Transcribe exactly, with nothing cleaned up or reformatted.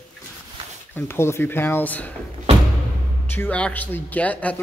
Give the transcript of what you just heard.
And pulled a few panels to actually get at the